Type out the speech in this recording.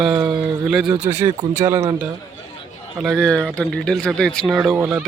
Village వచ్చేసి కుంచాలనంట. అలాగే అతని డీటెయిల్స్ అయితే ఇచ్చినాడు. వాళ్ళైతే.